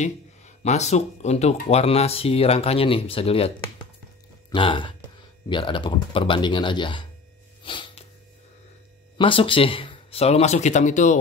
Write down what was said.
Masuk untuk warna si rangkanya nih, bisa dilihat. Nah, biar ada perbandingan aja. Masuk sih, selalu masuk hitam itu.